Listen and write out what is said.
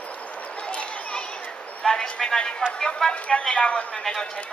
La despenalización parcial del aborto en el